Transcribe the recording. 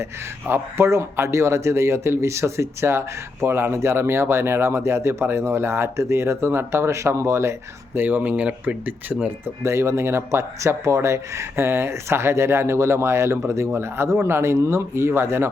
അപ്പോഴും അടിയുറച്ച് ദൈവത്തിൽ വിശ്വസിച്ചപ്പോഴാണ് ജെറമിയ 17-ാം അധ്യായത്തിൽ പറയുന്ന പോലെ ആറ്റുതീരത്ത് നട്ടവൃക്ഷം പോലെ ദൈവം ഇങ്ങനെ പിടിച്ചു നിർത്തും. ദൈവം ഇങ്ങനെ പച്ചപ്പോടെ സാഹചര്യം അനുകൂലമായാലും പ്രതികൂലം. അതുകൊണ്ടാണ് ഇന്നും ഈ വചനം.